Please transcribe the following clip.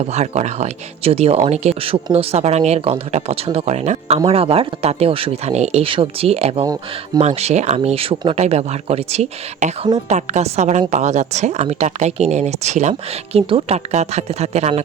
ব্যবহার করা হয়। যদিও অনেকে শুকনো সাবারাঙের গন্ধটা পছন্দ করে না, আমার আবার তাতে অসুবিধা নেই। এই সবজি এবং মাংসে আমি শুকনোটাই ব্যবহার করেছি। এখনও টাটকা সাবারাং পাওয়া যাচ্ছে, আমি টাটকাই কিনে এনেছিলাম, কিন্তু টাটকা থাকতে থাকতে রান্না